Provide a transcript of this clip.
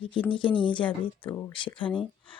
পিকনিকে নিয়ে যাবে। তো সেখানে।